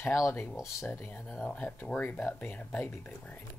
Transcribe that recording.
Will set in, and I don't have to worry about being a baby boomer anymore.